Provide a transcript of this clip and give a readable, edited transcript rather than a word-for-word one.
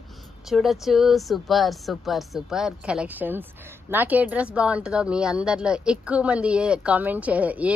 చూడొచ్చు. Super super super collections. నాకు ఏ dress బాగుంటుందో మీ అందరిలో ఎక్కువ మంది ఏ కామెంట్ ఏ.